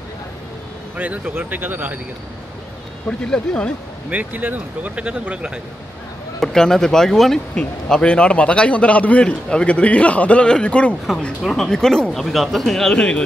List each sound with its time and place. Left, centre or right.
0.9 s speech: right
3.1 s a man's voice: centre
4.1 s speech: right
6.4 s a man's voice: centre
7.5 s a man's voice: centre
11.4 s speech: centre